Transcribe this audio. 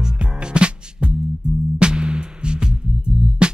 (no speech)